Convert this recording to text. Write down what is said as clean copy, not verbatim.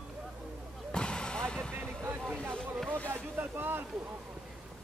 Haide, Felix, hai bine acolo, Robi, ajută-l pe Albu!